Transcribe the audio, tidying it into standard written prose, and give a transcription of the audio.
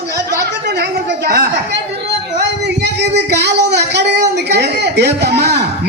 Jacket ನೋಡಿ ಹೆಂಗ್ ಬರ್ತೈತೆ. ಕಾಲು ಆ ಕಡೆ ಒಂದ್ ಈ ಕಡೆ. ಏ ತಮ್ಮ.